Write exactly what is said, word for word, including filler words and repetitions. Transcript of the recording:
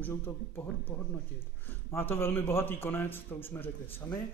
Můžou to pohodnotit. Má to velmi bohatý konec, to už jsme řekli sami.